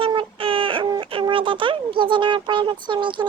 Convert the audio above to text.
ময়দাটা ভেজে নেওয়ার পরে হচ্ছে আমি এখানে।